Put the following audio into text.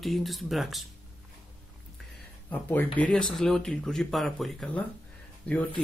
Τι γίνεται στην πράξη. Από εμπειρία σας λέω ότι λειτουργεί πάρα πολύ καλά, διότι